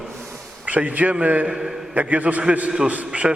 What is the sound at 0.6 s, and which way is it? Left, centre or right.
A man's voice, right.